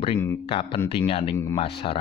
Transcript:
Mring kapentinganing masyarakat.